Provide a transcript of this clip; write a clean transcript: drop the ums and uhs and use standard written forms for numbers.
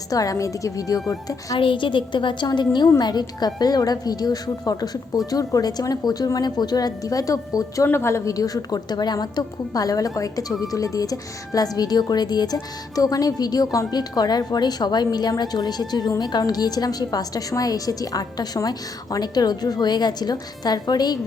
আর আমি এদিকে ভিডিও করতে। আর এই যে দেখতে পাচ্ছ আমাদের new married couple, ওরা video shoot photoshoot প্রচুর করেছে, মানে প্রচুর মানে প্রচুর। আর দিভাই তো প্রচণ্ড ভালো ভিডিও শ্যুট করতে পারে, আমার তো খুব ভালো ভালো কয়েকটা ছবি তুলে দিয়েছে, প্লাস ভিডিও করে দিয়েছে। তো ওখানে ভিডিও কমপ্লিট করার পরে সবাই মিলে আমরা চলে এসেছি রুমে, কারণ গিয়েছিলাম সেই 5টার সময়, এসেছি 8টার সময়, অনেকটা রোদ্দুর হয়ে গেছিলো। তারপরেই।